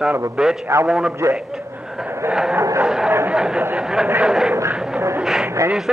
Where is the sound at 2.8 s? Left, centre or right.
Centre.